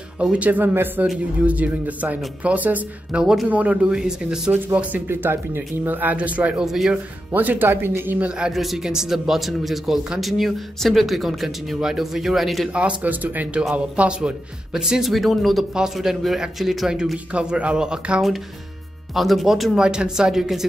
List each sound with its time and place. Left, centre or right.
0.2 s speech: right
3.1 s speech: centre
3.4 s speech: right
5.0 s speech: right
6.1 s speech: right
6.6 s speech: centre
7.3 s speech: right
8.5 s speech: centre
12.7 s speech: right
14.7 s speech: centre
15.7 s speech: centre
19.1 s speech: centre